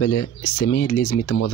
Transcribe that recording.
السماد لازم يتم.